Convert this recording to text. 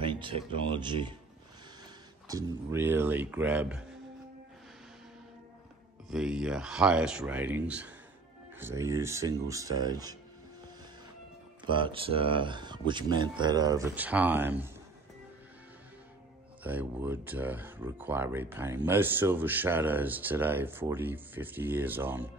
Paint technology didn't really grab the highest ratings because they used single stage, but which meant that over time they would require repainting. Most Silver Shadows today, 40, 50 years on,